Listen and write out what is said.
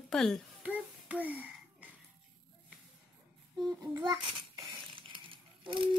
Purple. Purple. Black.